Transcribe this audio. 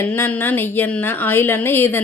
ఎన్నన్నా నెయ్యి అన్నా ఆయిల్ అన్నా ఏదన్నా.